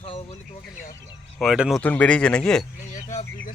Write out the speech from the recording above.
ও, এটা নতুন বেরিয়েছে নাকি?